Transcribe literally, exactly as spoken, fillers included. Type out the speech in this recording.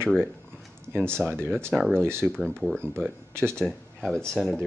It inside there. That's not really super important, but just to have it centered there.